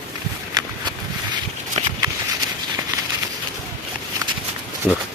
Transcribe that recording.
Loh.